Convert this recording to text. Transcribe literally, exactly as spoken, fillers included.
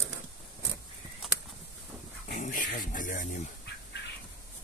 Ну, сейчас глянем.